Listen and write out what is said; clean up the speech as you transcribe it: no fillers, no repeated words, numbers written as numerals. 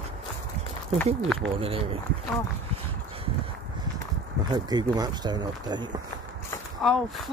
He was born in here. Oh. I hope Google Maps don't update. Oh.